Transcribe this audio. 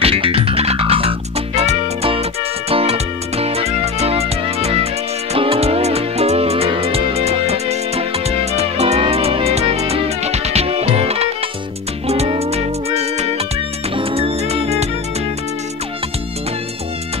(no speech)